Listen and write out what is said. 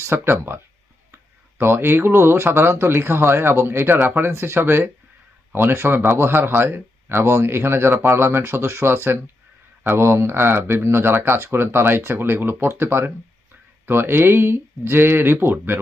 September. তো এইগুলো সাধারণত লেখা হয় এবং এটা রেফারেন্স হিসাবে অনেক সময় ব্যবহার হয় এবং এখানে যারা পার্লামেন্ট সদস্য আছেন এবং বিভিন্ন যারা কাজ করেন তারা ইচ্ছা করলে এগুলো পড়তে পারেন। তো এই যে রিপোর্ট বের।